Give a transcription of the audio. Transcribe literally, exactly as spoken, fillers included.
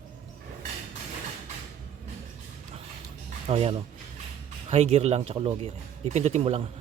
Oh, yan oh. High gear lang tsaka low gear. Pipindutin mo lang.